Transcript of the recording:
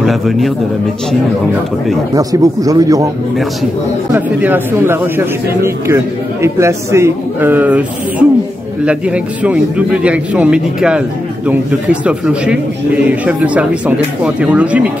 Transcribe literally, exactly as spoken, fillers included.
L'avenir de la médecine dans notre pays. Merci beaucoup Jean-Louis Durand. Merci. La Fédération de la recherche clinique est placée euh, sous la direction, une double direction médicale donc de Christophe Locher, qui est chef de service en gastro-entérologie, mais